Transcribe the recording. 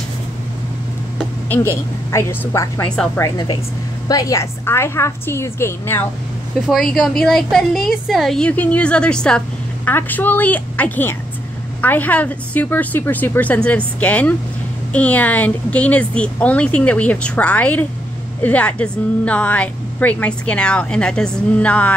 And Gain. I just whacked myself right in the face. But yes, I have to use Gain. Now, before you go and be like, but Lisa, you can use other stuff. Actually, I can't. I have super, super, super sensitive skin, and Gain is the only thing that we have tried that does not break my skin out and that does not